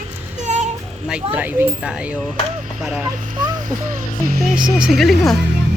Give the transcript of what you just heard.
Night driving tayo para, oh, 5 pesos. Ang galing ha.